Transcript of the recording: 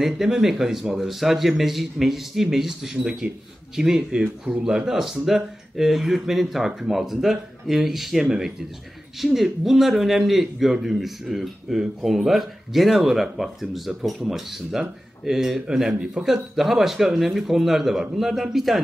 Denetleme mekanizmaları sadece meclis değil, meclis dışındaki kimi kurullarda aslında yürütmenin tahakkümü altında işleyememektedir. Şimdi bunlar önemli gördüğümüz konular, genel olarak baktığımızda toplum açısından önemli. Fakat daha başka önemli konular da var. Bunlardan bir tanesi.